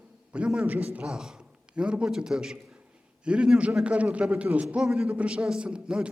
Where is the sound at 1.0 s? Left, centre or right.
Centre; by 4.6 s right.